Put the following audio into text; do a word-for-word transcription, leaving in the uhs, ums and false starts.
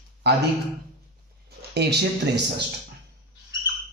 अधिक एकशे त्रेसष्ट.